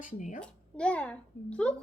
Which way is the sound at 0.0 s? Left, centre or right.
Left.